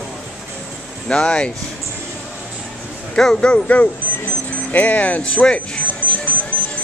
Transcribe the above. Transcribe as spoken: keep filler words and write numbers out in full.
Nice. Go, go, go. And switch.